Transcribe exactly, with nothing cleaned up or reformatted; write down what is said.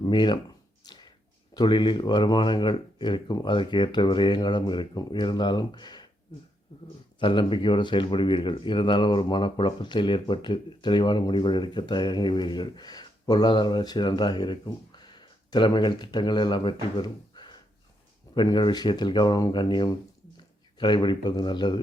மீனம், தொழிலில் வருமானங்கள் இருக்கும், அதற்கு ஏற்ற விரயங்களும் இருக்கும். இருந்தாலும் தன்னம்பிக்கையோடு செயல்படுவீர்கள். இருந்தாலும் ஒரு மனக்குழப்பத்தில் ஏற்பட்டு தெளிவான முடிவுகள் எடுக்க தயங்குவீர்கள். பொருளாதார வளர்ச்சி நன்றாக இருக்கும். திறமைகள், திட்டங்கள் எல்லாம் வெற்றி பெறும். பெண்கள் விஷயத்தில் கவனமும் கண்ணியம் கடைபிடிப்பது நல்லது.